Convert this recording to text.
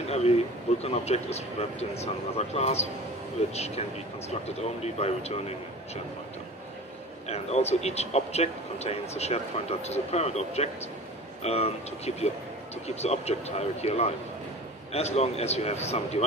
Every Vulkan object is wrapped in some other class, which can be constructed only by returning a shared pointer. And also each object contains a shared pointer to the parent object to keep the object hierarchy alive. As long as you have some